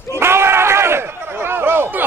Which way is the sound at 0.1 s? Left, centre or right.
Right.